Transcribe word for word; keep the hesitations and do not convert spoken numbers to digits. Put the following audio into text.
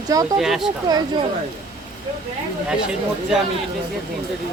যতটুকু প্রয়োজন। অ্যাশের মধ্যে আমি এটা দিয়ে তিনটে।